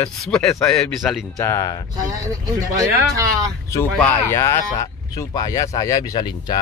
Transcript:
Supaya saya bisa lincah. Saya ini supaya saya bisa lincah.